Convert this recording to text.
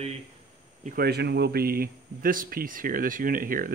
Equation will be this piece here, this unit here.